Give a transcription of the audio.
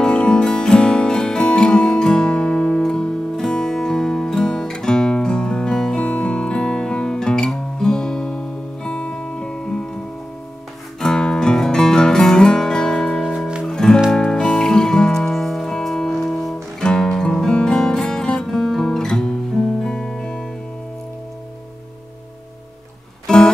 (no speech)